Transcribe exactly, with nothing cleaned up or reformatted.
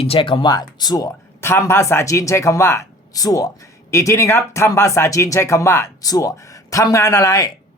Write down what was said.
ใช้คำว่า做ทำภาษาจีนใช้คำว่า做อีกทีนึงครับทำภาษาจีนใช้คำว่า做ทำงานอะไร